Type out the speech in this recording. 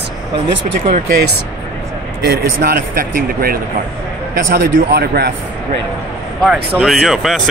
But in this particular case, it is not affecting the grade of the card. That's how they do autograph grading. All right, so there you go. Fascinating.